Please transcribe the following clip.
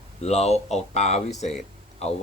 เราเอาตาวิเศษเอา